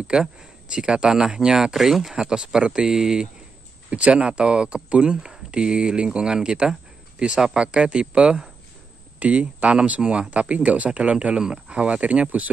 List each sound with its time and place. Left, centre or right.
0.0 s speech: centre
3.9 s speech: centre